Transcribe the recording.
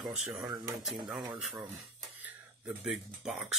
Cost you $119 from the big box.